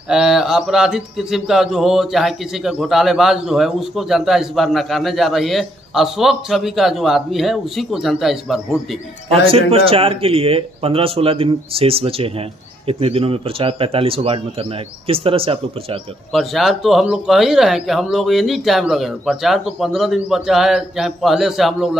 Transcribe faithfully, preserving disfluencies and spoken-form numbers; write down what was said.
आपराधिक किस्म का जो हो, चाहे किसी का घोटालेबाज जो है, उसको जनता इस बार नकारने जा रही है। और स्वच्छ छवि का जो आदमी है उसी को जनता इस बार वोट देगी। अब सिर्फ प्रचार के लिए पंद्रह सोलह दिन शेष बचे हैं, इतने दिनों में प्रचार पैंतालीस वार्ड में करना है, किस तरह से आप लोग प्रचार कर रहे हैं? प्रचार तो हम लोग कह ही रहे हैं कि हम लोग एनी टाइम लगे हैं। प्रचार तो पंद्रह दिन बचा है, चाहे पहले से हम लोग।